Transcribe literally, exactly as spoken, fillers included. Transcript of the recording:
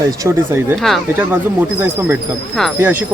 Size छोटी size आहे. हा. याच्यात बाजू मोठी साईज पण भेटतात. हा. ही अशी.